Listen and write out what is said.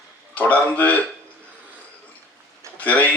தொடர்ந்து திரை.